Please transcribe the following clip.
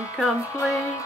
Complete.